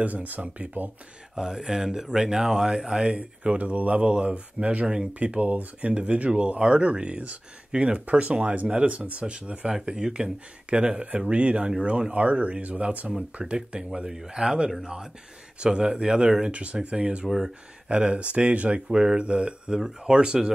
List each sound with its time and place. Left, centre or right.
0.0 s speech: right
1.3 s speech: centre
3.5 s speech: right
4.8 s speech: right
9.8 s speech: centre; by 13.1 s right
13.4 s speech: right
16.5 s speech: right
16.9 s speech: right
18.9 s speech: centre